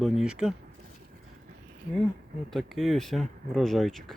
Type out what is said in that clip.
Ніжка. І отакий ось врожайчик.